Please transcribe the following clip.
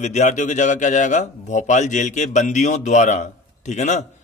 विद्यार्थियों की जगह क्या जाएगा? भोपाल जेल के बंदियों द्वारा, ठीक है ना।